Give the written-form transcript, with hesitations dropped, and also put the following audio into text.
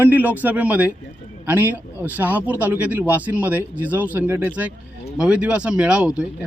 भिवंडी लोकसभेमध्ये आणि शहापूर तालुक्यातील वासिंदमध्ये जिजाऊ संघटनेचा एक भव्यदिव्य असा मेळावा होतोय. त्या